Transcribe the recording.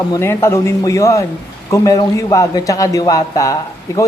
Mo na yan, talunin mo yon. Kung merong hiwaga tsaka diwata, ikaw.